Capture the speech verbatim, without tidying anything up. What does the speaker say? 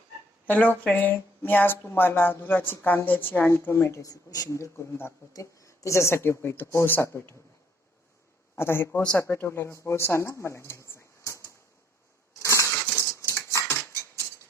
Hello friend, मी आज तुम्हाला दुराची कांद्याची आणि टोमॅटोची कोशिंबीर करून दाखवते. त्याच्यासाठी हो इथं कोळसा पेटवला. आता हे कोळसा पेटवलेला कोळसा ना मला घ्यायचा आहे.